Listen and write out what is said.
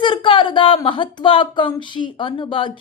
ಸರ್ಕಾರದ ಮಹತ್ವಾಕಾಂಕ್ಷಿ ಅನ್ನಭಾಗ್ಯ.